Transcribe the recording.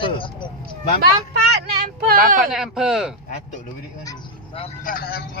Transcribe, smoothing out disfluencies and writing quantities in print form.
บ้านพักในอำเภอ บ้านพักในอำเภอ Atuk lu bilik mana?